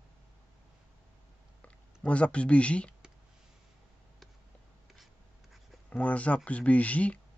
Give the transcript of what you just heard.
Moins A plus BJ. Moins A plus BJ.